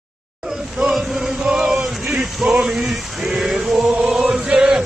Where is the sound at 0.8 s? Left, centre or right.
Centre.